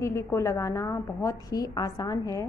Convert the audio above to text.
तिली को लगाना बहुत ही आसान है।